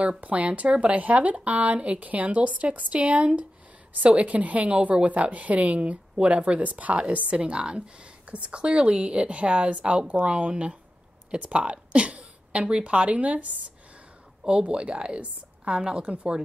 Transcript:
Planter, but I have it on a candlestick stand so it can hang over without hitting whatever this pot is sitting on, because clearly it has outgrown its pot. And repotting this, oh boy, guys, I'm not looking forward to